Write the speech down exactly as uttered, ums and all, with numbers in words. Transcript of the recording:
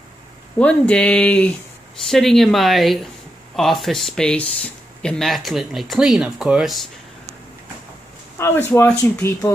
One day, sitting in my office space, immaculately clean, of course, I was watching people.